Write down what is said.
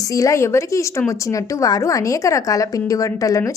ఇలా ఎవరికి ఇష్టం వచ్చినట్టు వారు అనేక రకాల పిండి వంటలను.